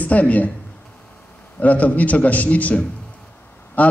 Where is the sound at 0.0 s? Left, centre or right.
Left.